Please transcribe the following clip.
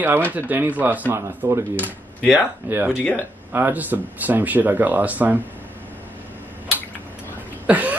I went to Denny's last night and I thought of you. Yeah? Yeah. What'd you get? Just the same shit I got last time.